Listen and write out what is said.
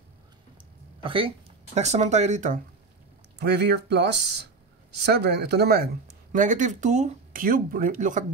Okay? Next naman tayo dito. We have here plus 7. Ito naman. Negative 2 cube. Look at